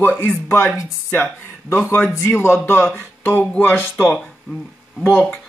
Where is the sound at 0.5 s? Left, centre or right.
Left.